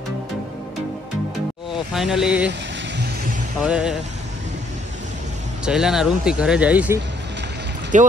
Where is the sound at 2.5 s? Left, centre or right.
Right.